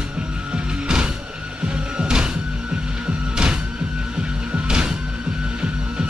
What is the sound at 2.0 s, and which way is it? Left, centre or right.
Music, right.